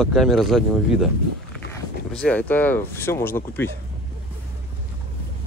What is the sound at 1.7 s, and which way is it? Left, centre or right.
Speech, centre.